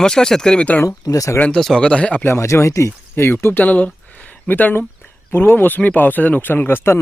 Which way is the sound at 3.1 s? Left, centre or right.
Left.